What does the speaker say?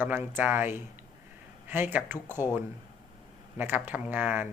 กำลังใจ ให้กับทุกคน นะครับทำงาน